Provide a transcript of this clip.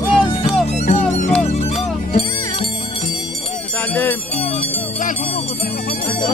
Sal, famoso, sal, famoso.